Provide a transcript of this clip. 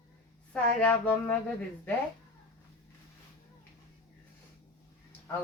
Sahra ablamlar da bizde.